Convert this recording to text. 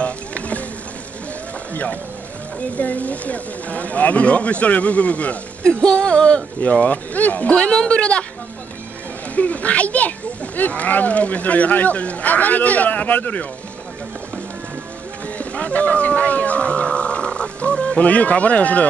いいよ。どれにしよう。あ、ブクブクしとるよ、ブクブク。いいよ。五右衛門風呂だ。あいで。あー、ブクブクしとるよ。はい、しとる。あー、暴れとるよ。この湯かぶれんしろよ。